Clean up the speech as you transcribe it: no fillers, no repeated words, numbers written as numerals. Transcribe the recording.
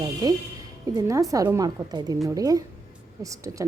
ಇದನ್ನು ಸರ್ವ್ ಮಾಡ್ಕೊತಾ ಇದ್ದೀನಿ ನೋಡಿ, ಎಷ್ಟು ಚೆನ್ನಾಗಿ.